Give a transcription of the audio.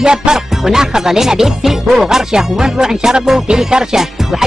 فرق، وناخذ لنا بيبسي وغرشه ونروح نشربه في كرشه.